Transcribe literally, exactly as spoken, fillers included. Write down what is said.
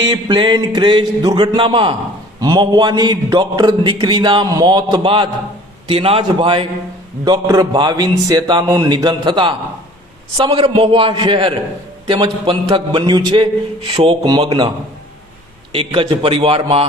Plane crash દુર્ઘટનામાં મહુવાની doctor દીકરીના મોત બાદ તેના જ ભાઈ ડોક્ટર ભાવિન સેતાનું નિધન થતાં સમગ્ર મહુવા શહેર તેમજ પંથક બન્યું છે શોકમગ્ન. એક જ પરિવારમાં.